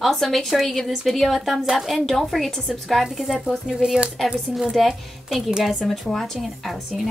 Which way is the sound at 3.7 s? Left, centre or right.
Centre.